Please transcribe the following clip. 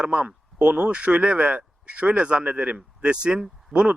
Onu şöyle ve şöyle zannederim desin. Bunu